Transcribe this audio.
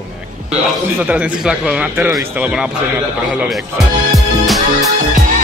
Nejaký. A som sa teraz necítil ako na terorista, lebo naposledy ma to prehľadali jak psa.